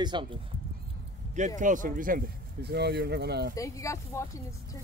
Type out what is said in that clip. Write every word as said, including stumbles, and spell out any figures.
Say something. Get closer, Vicente. If not, you're not gonna. Thank you guys for watching this.